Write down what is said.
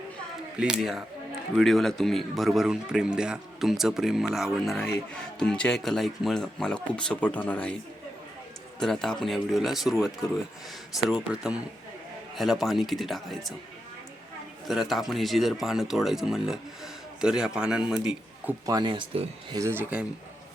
Please ह्या व्हिडिओला तुम्ही भरभरून प्रेम द्या. तुमचं प्रेम मला आवडणार आहे. तुमच्या एका लाईकमुळं मला खूप सपोर्ट होणार आहे. तर आता आपण या व्हिडिओला सुरुवात करूया. सर्वप्रथम ह्याला पाणी किती टाकायचं? तर आता आपण ह्याची जर पानं तोडायचं म्हणलं तर ह्या पानांमध्ये खूप पाणी असतं. ह्याचं जे काय